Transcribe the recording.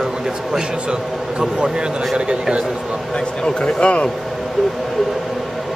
Everyone gets a question, so a couple more here, and then I got to get you guys in as well. Thanks, Tim. Okay.